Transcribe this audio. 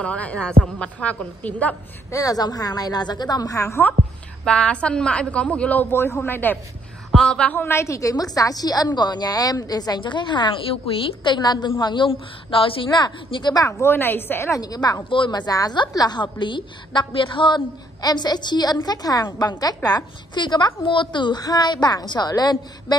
Nó lại là dòng mặt hoa còn tím đậm. Nên là dòng hàng này là cái dòng hàng hot và săn mãi mới có một cái lô vôi hôm nay đẹp. Và hôm nay thì cái mức giá tri ân của nhà em để dành cho khách hàng yêu quý kênh Lan Rừng Hoàng Nhung, đó chính là những cái bảng vôi này sẽ là những cái bảng vôi mà giá rất là hợp lý. Đặc biệt hơn, em sẽ tri ân khách hàng bằng cách là khi các bác mua từ 2 bảng trở lên, bên